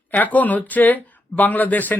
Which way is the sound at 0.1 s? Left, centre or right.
Left.